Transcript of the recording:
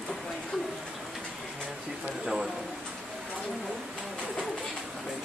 Ayan si Panchola.